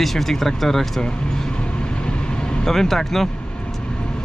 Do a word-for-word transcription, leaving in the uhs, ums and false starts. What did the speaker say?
W tych traktorach to... Powiem tak, no.